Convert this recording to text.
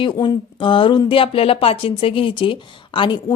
रुंदी आपल्याला 5 इंच घ्यायची आणि.